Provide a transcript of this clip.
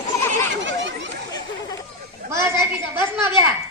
બસ આપી છે, બસમાં બેહાર.